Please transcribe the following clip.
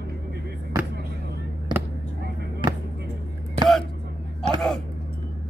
Ket! Anır!